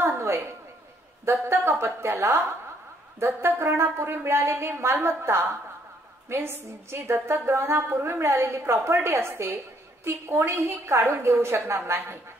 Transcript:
अन्वये दत्तक अपत्याला दत्तक ग्रहणापूर्वी मिळालेली मालमत्ता, मीन्स जी दत्तक ग्रहणापूर्वी मिळालेली प्रॉपर्टी असते, ती कोणीही काढून घेऊ शकणार नाही.